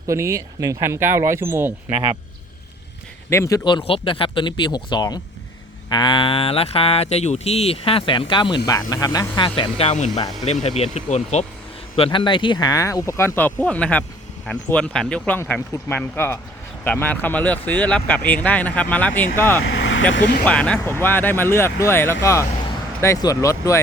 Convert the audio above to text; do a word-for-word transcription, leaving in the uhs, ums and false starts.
ตัวนี้ หนึ่งพันเก้าร้อย ชั่วโมงนะครับ เล่มชุดโอนครบนะครับ ตัวนี้ปี หกสิบสอง อ่าราคาจะอยู่ที่ ห้าแสนเก้าหมื่น บาทนะครับนะ ห้าแสนเก้าหมื่น บาท เล่มทะเบียนชุดโอนครบ ส่วนท่านใดที่หาอุปกรณ์ต่อพ่วงนะครับ ผันพวนผันยกล่องผันขุดมันก็สามารถเข้ามาเลือกซื้อรับกลับเองได้นะครับ มารับเองก็จะคุ้มกว่านะ ผมว่าได้มาเลือกด้วย แล้วก็ได้ส่วนลดด้วย